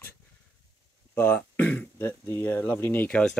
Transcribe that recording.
But the lovely Nico has